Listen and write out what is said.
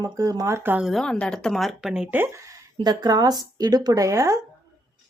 நமக்கு மார்க் ஆகுதோ அந்த இடத்த மார்க் பண்ணிவிட்டு இந்த கிராஸ் இடுப்புடைய.